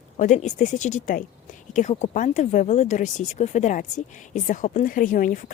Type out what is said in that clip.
Один із тисячі дітей, яких окупанти вивели до Російської Федерації із захоплених регіонів.